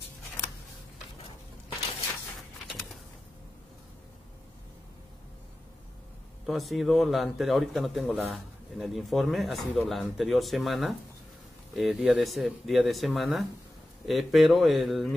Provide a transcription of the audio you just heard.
Esto ha sido la anterior, ahorita no tengo en el informe, ha sido la anterior semana, día de semana, pero el